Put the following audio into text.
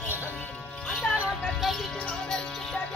அந்த கக்கன் வீட்டில் அவதரித்த.